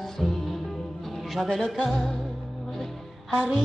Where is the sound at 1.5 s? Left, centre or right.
Centre.